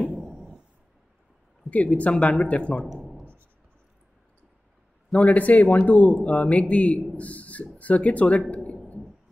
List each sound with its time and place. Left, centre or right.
0.3 s a sound: centre
1.7 s speech: left
5.1 s a man's voice: left